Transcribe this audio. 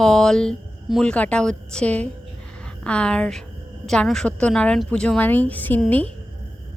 ফল মূল কাটা হচ্ছে। আর জানো সত্যনারায়ণ পুজো মানেই সিন্নি।